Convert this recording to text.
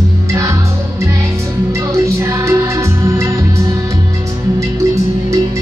गाऊं मैं सुबह शाम।